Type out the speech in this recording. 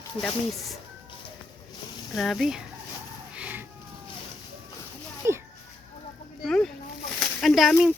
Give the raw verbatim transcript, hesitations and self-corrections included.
Damis. Grabe. Hmm? Ang daming.